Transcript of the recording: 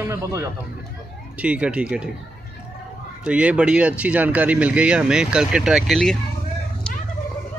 में बंद हो जाता है। ठीक है, ठीक है, ठीक। तो ये बड़ी अच्छी जानकारी मिल गई है हमें कल के ट्रैक के लिए।